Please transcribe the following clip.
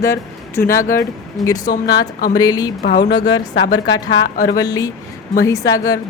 Junagadh, Gir Somnath, Amreli, Bhavnagar, Sabarkantha, Aravalli, Mahisagar.